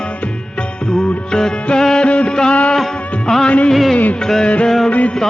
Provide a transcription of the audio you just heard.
तूच करता आणि करविता.